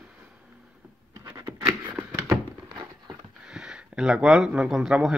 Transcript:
En la cual nos encontramos.